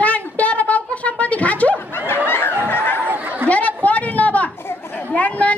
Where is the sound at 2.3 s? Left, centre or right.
Left.